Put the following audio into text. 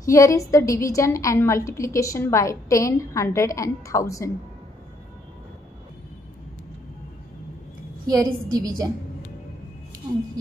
Here is the division and multiplication by 10, 100 and 1000. Here is division and